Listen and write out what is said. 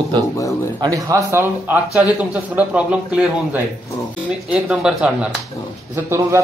हो, बरोबर. आणि हा सॉल्व आजच्या जे तुमचं सगळं प्रॉब्लेम क्लिअर होऊन जाईल. हो. तुम्ही एक नंबर चालणार. हो. जसं तरुण.